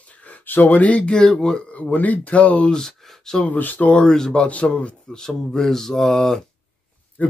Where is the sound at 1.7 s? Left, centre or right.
Left.